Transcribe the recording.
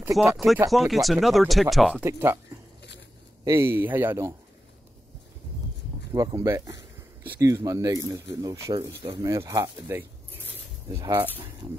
Clock, click, clock, it's another TikTok. TikTok. Hey, how y'all doing? Welcome back. Excuse my nakedness with no shirt and stuff, man. It's hot today. It's hot. I'm